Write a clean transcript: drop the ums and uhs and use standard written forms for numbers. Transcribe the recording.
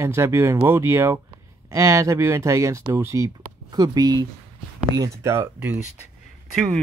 And Siberian Rodeo and Siberian Tiger and Snowsheep could be reintroduced to